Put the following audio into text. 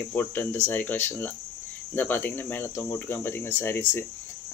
போட்டு இந்த சாரீ கலெக்ஷன்லாம். இந்த பார்த்தீங்கன்னா மேலே தொங்க விட்ருக்காங்க பார்த்தீங்கன்னா சாரீஸு.